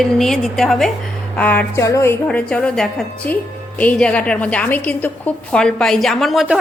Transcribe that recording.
নিয়ে দিতে হবে। আর চলো এই ঘরে চলো, দেখাচ্ছি এই জায়গাটার মধ্যে আমি কিন্তু খুব ফল পাই, যে আমার মতো।